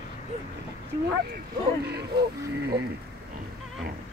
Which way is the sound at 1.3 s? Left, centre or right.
Right.